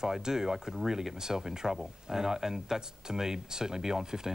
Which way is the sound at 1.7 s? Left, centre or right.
Centre.